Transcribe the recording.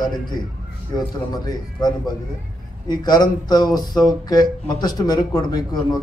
ಕಾರಂಜಿ ಇವತ್ತು ನಮ್ಮಲ್ಲಿ ಪ್ರಾರಂಭ ಆಗಿದೆ. ಈ ಕಾರಂತ ಉತ್ಸವಕ್ಕೆ ಮತ್ತಷ್ಟು ಮೆರುಗು ಕೊಡಬೇಕು ಅನ್ನುವ.